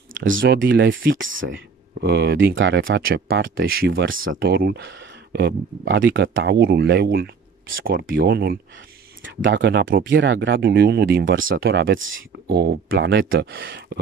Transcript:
Zodiile fixe din care face parte și Vărsătorul, adică Taurul, Leul, Scorpionul. Dacă în apropierea gradului 1 din Vărsător aveți o planetă